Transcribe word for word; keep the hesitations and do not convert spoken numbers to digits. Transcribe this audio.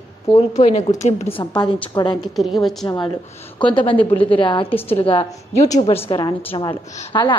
కోల్పోయిన గుర్తింపుని సంపాదించుకోవడానికి తిరిగి వచ్చిన వాళ్ళు, కొంతమంది బుల్లితెర ఆర్టిస్టులుగా, యూట్యూబర్స్గా రాణించిన వాళ్ళు. అలా.